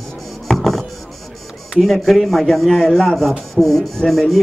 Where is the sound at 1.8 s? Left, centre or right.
Centre.